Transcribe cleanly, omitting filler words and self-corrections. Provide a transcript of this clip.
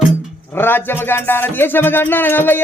రాజ్యము గండాన దేశము గండాన.